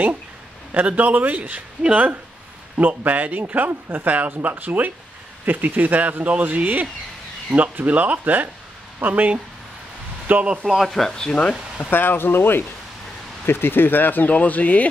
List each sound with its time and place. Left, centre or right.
0.7 s speech: right
10.8 s speech: centre; by 11.9 s left
11.9 s speech: left